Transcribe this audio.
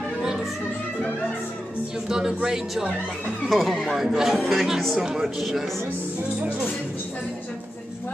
Wonderful. You've done a great job. Oh my God, thank you so much, Jess.